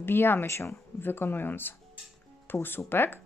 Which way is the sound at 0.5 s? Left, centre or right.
Left.